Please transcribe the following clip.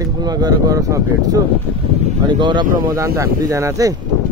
पुलमा गएर गौरवसँग भेट्छु अनि गौरव र म जान्छु, हामी दुईजना चाहिँ।